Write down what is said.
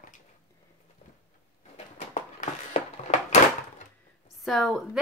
So